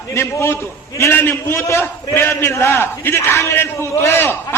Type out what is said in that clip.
ನಿಮ್ ಬೂತು ಇಲ್ಲ, ನಿಮ್ ಬೂತು ಪ್ರಯೋಜನ ಇಲ್ಲ, ಇದು ಕಾಂಗ್ರೆಸ್ ಬೂತು.